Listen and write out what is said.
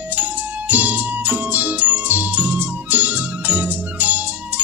(no speech)